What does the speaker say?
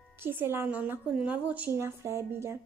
Chiese la nonna con una vocina flebile.